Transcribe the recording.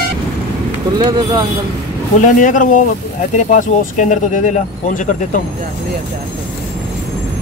खुले दे दो अंकल। खुले नहीं है, अगर वो है तेरे पास वो स्कैनर तो दे दे ला, फोन से कर देता हूँ।